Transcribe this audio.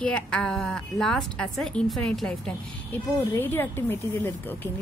Last as a infinite life time. இப்போ ஒரு radio active material இருக்குது, ஓகேங்களா?